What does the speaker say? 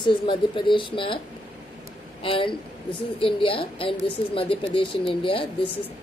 This is Madhya Pradesh map, and this is India, and this is Madhya Pradesh in India. This is